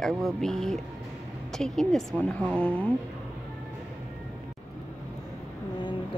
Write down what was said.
I will be taking this one home. And then we've